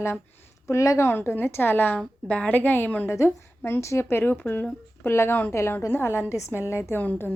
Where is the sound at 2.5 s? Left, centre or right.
Left.